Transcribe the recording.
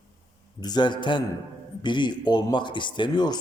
düzelten biri olmak istemiyorsun.